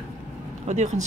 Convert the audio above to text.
What do you consider?